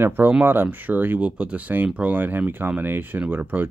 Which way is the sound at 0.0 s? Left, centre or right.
Right.